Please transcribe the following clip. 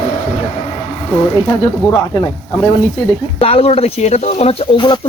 সুবিধা থাকে। তো এখানে যেহেতু গরু আটে নাই, আমরা এবার নিচে দেখি। লাল গরুটা দেখছি, এটা তো মনে হচ্ছে ওগুলোর।